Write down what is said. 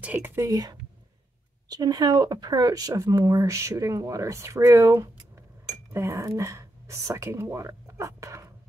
Take the Jinhao approach of more shooting water through than sucking water up.